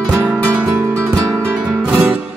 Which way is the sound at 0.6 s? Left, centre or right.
Right.